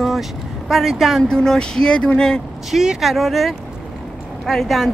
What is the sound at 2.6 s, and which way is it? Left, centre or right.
Speech, centre.